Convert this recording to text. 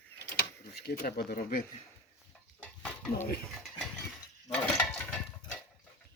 Ручки треба доробити. Нові. Нові.